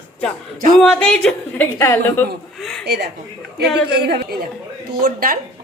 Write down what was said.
ধোঁয়াতেই চলে গেল। এই দেখো, এইভাবে, এই দেখো তুয়োর ডাল।